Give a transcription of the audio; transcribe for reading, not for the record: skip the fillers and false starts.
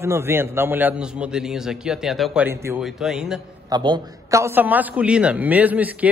Dá uma olhada nos modelinhos aqui, ó, tem até o 48 ainda, tá bom? Calça masculina, mesmo esquema.